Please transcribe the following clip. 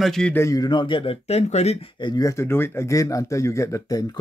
Achieve, then you do not get the 10 credit and you have to do it again until you get the 10